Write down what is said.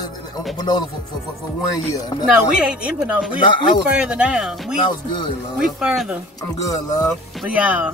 On Panola for 1 year. No, we ain't in Panola. We further down. I was good, love. We further. I'm good, love. But y'all.